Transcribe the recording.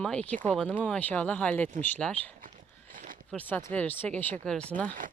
Ama iki kovanımı maşallah halletmişler. Fırsat verirsek eşek arısına.